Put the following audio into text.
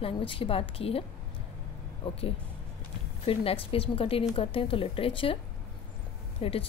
Language की बात की है। ओके, फिर नेक्स्ट पेज में कंटिन्यू करते हैं। तो लिटरेचर।